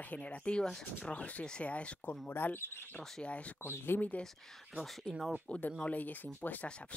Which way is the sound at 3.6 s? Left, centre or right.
Left.